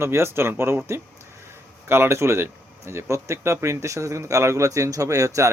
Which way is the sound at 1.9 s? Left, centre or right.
Right.